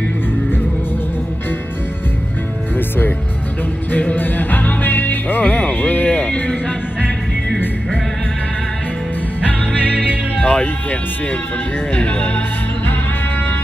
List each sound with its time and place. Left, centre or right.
4.1 s music: left
9.4 s music: left
11.9 s speech: left